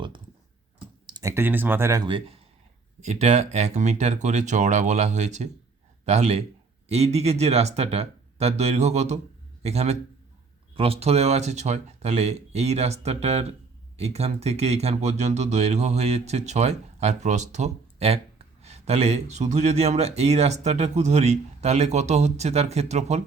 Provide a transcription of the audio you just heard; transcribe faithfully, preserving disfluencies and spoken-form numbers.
কত? একটা জিনিস মাথায় রাখবে, এটা এক মিটার করে চওড়া বলা হয়েছে, তাহলে এই দিকের যে রাস্তাটা তার দৈর্ঘ্য কত? এখানে প্রস্থ দেওয়া আছে ছয়, তাহলে এই রাস্তাটার এখান থেকে এখান পর্যন্ত দৈর্ঘ্য হয়ে যাচ্ছে ছয় আর প্রস্থ এক। তাহলে শুধু যদি আমরা এই রাস্তাটাকে ধরি তাহলে কত হচ্ছে তার ক্ষেত্রফল?